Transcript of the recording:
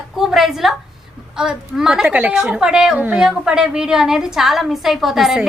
తక్కువ ప్రైస్ లో మనకు collection. ఉపయోగపడే వీడియో అనేది చాలా మిస్ అయిపోతారండి.